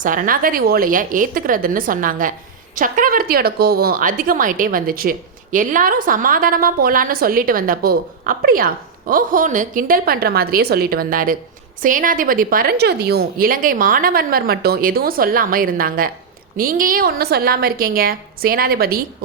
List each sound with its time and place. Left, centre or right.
0.0 s speech: right